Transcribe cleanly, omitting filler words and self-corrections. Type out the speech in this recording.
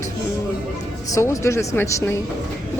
Соус дуже смачний.